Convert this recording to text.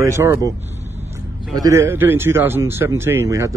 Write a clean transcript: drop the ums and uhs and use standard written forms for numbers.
It's horrible. I did it in 2017. We had the